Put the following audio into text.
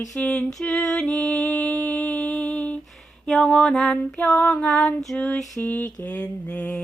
주님 영원한 평안 주시겠네.